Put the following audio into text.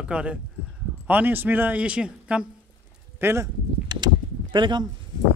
Gør det. Honey, Smilla, Ishi, kom. Pelle. Pelle, kom.